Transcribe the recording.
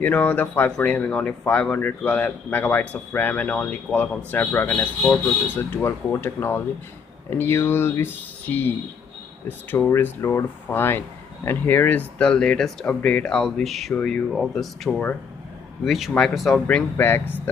You know, the 520 having only 512 megabytes of RAM and only Qualcomm Snapdragon S4 processor, dual core technology, and you will be see the store is load fine. And here is the latest update I'll be show you of the store, which Microsoft bring back.